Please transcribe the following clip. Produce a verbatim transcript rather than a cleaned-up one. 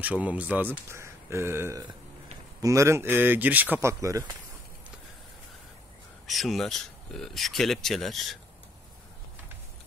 Olmamız lazım. Ee, bunların e, giriş kapakları şunlar, e, şu kelepçeler.